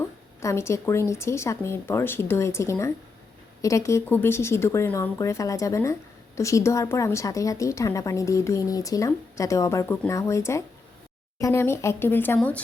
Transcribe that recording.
তো আমি চেক করে নিচ্ছি 7 মিনিট পর সিদ্ধ হয়েছে কিনা। এটাকে খুব বেশি সিদ্ধ করে নরম করে ফেলা যাবে না। তো সিদ্ধ হওয়ার পর আমি সাথে সাথেই ঠান্ডা পানি দিয়ে ধুয়ে নিয়েছিলাম যাতে ওভারকুক না হয়ে যায়। এখানে আমি 1 টেবিল চামচ